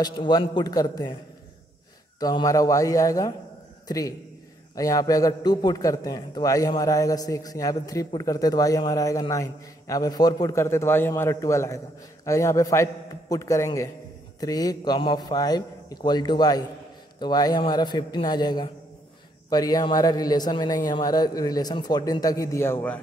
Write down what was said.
First 1 put करते हैं तो हमारा y आएगा 3, और यहाँ पे अगर 2 पुट करते हैं तो y हमारा आएगा 6, यहाँ पे 3 पुट करते हैं तो y हमारा आएगा 9, यहाँ पे 4 पुट करते हैं तो y हमारा 12 आएगा। अगर यहाँ पे 5 पुट करेंगे 3, 5 equal to y, तो y हमारा 15 आ जाएगा। पर यह हमारा रिलेशन में नहीं है, हमारा रिलेशन 14 तक ही दिया हुआ है।